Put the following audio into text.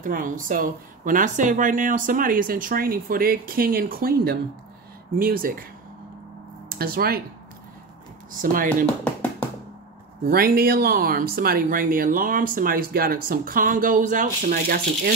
Throne. So when I say right now, somebody is in training for their king and queendom music. That's right. Somebody done rang the alarm. Somebody rang the alarm. Somebody's got some congos out. Somebody got some